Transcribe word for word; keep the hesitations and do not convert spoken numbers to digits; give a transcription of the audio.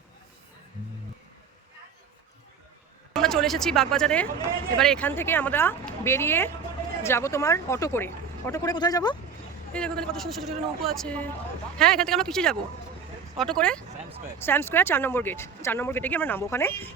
আমরা চলে এসেছি বাগবাজারে। এবারে এখান থেকে আমরা বেরিয়ে যাব তোমার অটো করে। অটো করে কোথায় যাব? এই দেখো, এখানে কত সুন্দর ছোটো ছোটো নৌকো আছে। হ্যাঁ, এখান থেকে আমরা কিসে যাবো অটো করে? স্যাম স্কোয়ার, চার নম্বর গেট। চার নম্বর গেটে গিয়ে আমরা নামবো ওখানে।